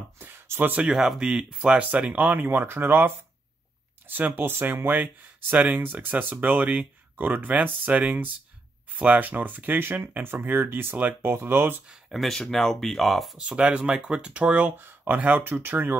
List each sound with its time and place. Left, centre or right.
0.2 s a sound: right
0.8 s speech: centre
1.6 s speech: right
4.4 s speech: right
9.2 s speech: right
9.8 s speech: right
11.2 s speech: right
12.3 s speech: centre
13.4 s speech: right
14.3 s speech: right